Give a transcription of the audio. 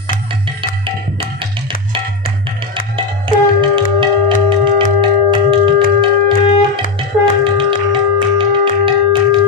(no speech)